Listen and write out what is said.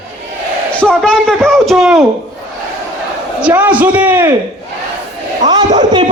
સોગંદ ખાઉં છું, જ્યાં સુધી આ ધરતી.